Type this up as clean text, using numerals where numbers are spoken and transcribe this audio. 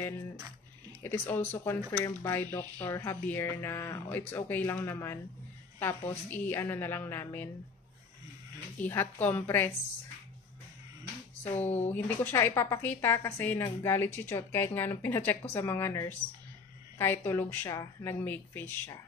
And it is also confirmed by Dr. Javier na it's okay lang naman. Tapos, i-ano na lang namin, i-hot compress. So, hindi ko siya ipapakita kasi naggalit si Chot kahit nga nung pinacheck ko sa mga nurse, kahit tulog siya, nag-make face siya.